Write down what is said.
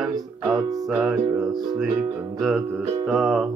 Outside we'll sleep under the stars.